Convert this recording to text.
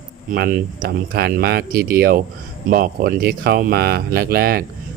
มันสำคัญมากทีเดียว บอกคนที่เข้ามาแรกๆ